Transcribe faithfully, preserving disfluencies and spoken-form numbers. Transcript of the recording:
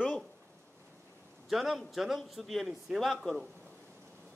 જન્મ જન્મ સુધી એની સેવા કરો.